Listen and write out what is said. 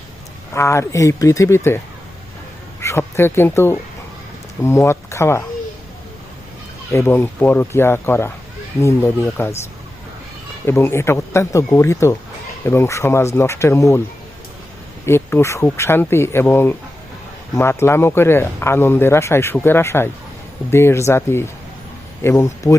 আর এই পৃথিবীতে সবথেকে কিন্তু মদ খাওয়া এবং পরকীয়া করা নিন্দনীয় কাজ, এবং এটা অত্যন্ত গর্হিত এবং সমাজ নষ্টের মূল। একটু সুখ শান্তি এবং মাতলামো করে আনন্দের আশায়, সুখের আশায় দেশ, জাতি এবং।